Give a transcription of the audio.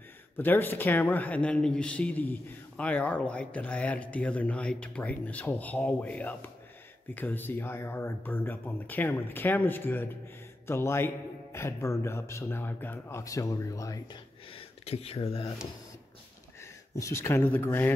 But there's the camera, and then you see the IR light that I added the other night to brighten this whole hallway up because the IR had burned up on the camera. The camera's good. The light had burned up, so now I've got an auxiliary light to take care of that. This is kind of the grand